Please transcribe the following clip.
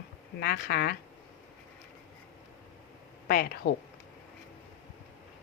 นะคะ 86